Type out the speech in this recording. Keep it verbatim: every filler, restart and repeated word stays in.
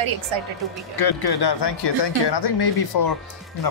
Very excited to be here. Good, good. Uh, thank you, thank you. And I think maybe for you know.